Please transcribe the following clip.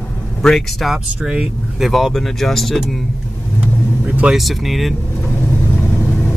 Brake stop straight. They've all been adjusted and replaced if needed.